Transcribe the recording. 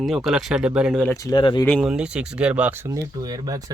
1,72,000 చిల్లర రీడింగ్ ఉంది. 6 gear box ఉంది. 2 air bags.